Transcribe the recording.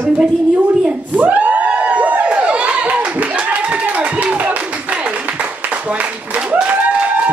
Everybody in the audience. Woo! Put your hands together, please welcome to stage Brian Newton.